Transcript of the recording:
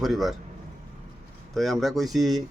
পরিবার। তো আমরা কইছি।